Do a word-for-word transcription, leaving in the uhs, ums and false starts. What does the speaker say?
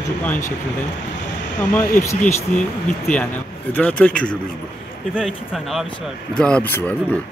Çocuk aynı şekilde. Ama hepsi geçti, bitti yani. Eda tek çocuğunuz mu? Eda iki tane abisi var. Bir de abisi var değil mi?